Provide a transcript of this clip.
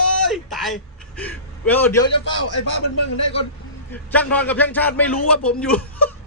ยตาย เดี๋ยวจะเฝ้าไอ้ฟ้ามันเมืองได้ก่อน ช่างทอนกับช่างชาติไม่รู้ว่าผมอยู่